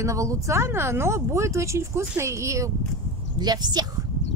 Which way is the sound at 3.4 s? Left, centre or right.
Right.